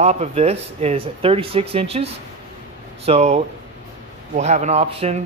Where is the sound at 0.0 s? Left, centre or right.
Right.